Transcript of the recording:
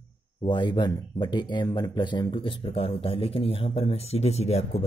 y1 बटे m1 plus m2 इस प्रकार होता है। लेकिन यहाँ पर मैं सीधे सीधे आपको।